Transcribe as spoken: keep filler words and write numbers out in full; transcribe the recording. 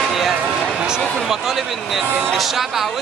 يشوف المطالب ان اللي الشعب عاوزها.